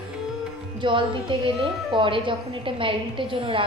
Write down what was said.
জল দিতে গেলে পরে যখন এটা ম্যারিনেটের জন্য।